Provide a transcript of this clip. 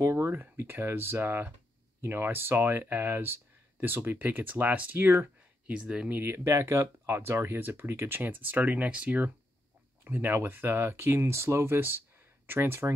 Forward because, I saw it as this will be Pickett's last year. He's the immediate backup. Odds are he has a pretty good chance at starting next year. But now with Kedon Slovis transferring